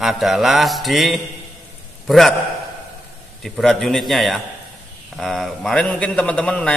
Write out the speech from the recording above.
Adalah di berat unitnya ya. Kemarin mungkin teman-teman.